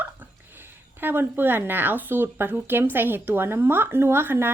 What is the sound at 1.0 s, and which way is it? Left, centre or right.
A woman's voice, right.